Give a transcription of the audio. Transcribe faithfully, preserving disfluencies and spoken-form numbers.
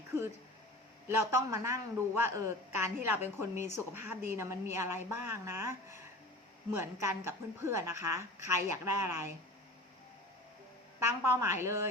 คือ เราต้องมานั่งดูว่าเออการที่เราเป็นคนมีสุขภาพดีนะมันมีอะไรบ้างนะ เหมือนกันกับเพื่อนๆนะคะ ใครอยากได้อะไร ตั้งเป้าหมายเลย